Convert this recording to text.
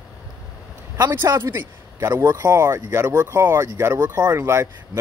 How many times we think, got to work hard, you got to work hard, you got to work hard in life.